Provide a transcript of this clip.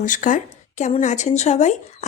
নমস্কার, কেমন আছেন সবাই?